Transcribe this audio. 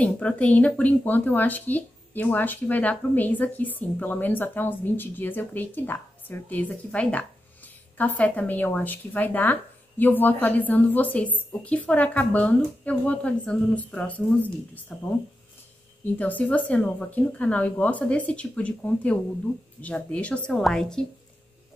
Sim, proteína, por enquanto, eu acho que vai dar pro mês aqui, sim. Pelo menos até uns 20 dias eu creio que dá. Certeza que vai dar. Café também eu acho que vai dar. E eu vou atualizando vocês. O que for acabando, eu vou atualizando nos próximos vídeos, tá bom? Então, se você é novo aqui no canal e gosta desse tipo de conteúdo, já deixa o seu like.